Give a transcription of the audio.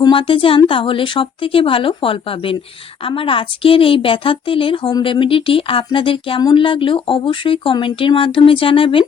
ঘুমাতে যান তাহলে সবথেকে ভালো ফল পাবেন। আমার আজকের এই ব্যথার তেলের হোম রেমেডিটি আপনাদের কেমন লাগলো অবশ্যই কমেন্টের মাধ্যমে জানাবেন।